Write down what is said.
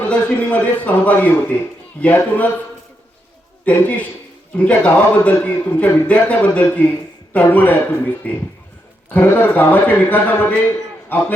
प्रदर्शनीमध्ये सहभागी होते. यातूनच त्यांची तुमच्या गावाबद्दलची, तुमच्या विद्यार्थ्याबद्दलची तळमळ यातून दिसते. खरं तर गावाच्या विकासामध्ये आपल्या.